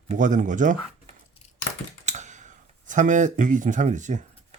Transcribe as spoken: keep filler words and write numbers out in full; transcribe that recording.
뭐가 되는 거죠? 삼에 여기 지금 삼이 됐지.